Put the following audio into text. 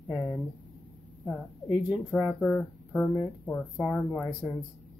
An agent trapper permit or farm license.